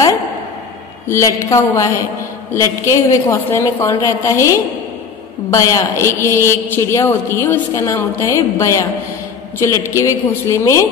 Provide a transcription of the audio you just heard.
लटका हुआ है। लटके हुए घोंसले में कौन रहता है? बया। यही एक चिड़िया होती है, उसका नाम होता है बया, जो लटके हुए घोंसले में।